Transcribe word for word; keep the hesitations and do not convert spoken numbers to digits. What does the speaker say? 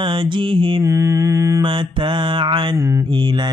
متاعا إلى.